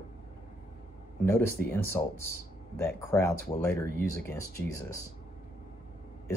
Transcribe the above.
Notice the insults that crowds will later use against Jesus.